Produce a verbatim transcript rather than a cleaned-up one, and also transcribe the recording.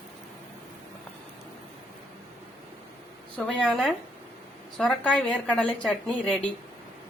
சுவையான சொரக்காய் வேர்க்கடலை சட்னி ரெடி.